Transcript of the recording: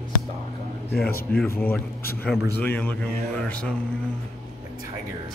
Stock on it. Yeah, it's beautiful, like some kind of Brazilian looking wood or something. You know? Like tiger.